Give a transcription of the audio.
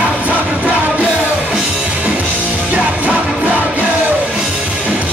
I'm talking about you. Yeah, I'm talking about you.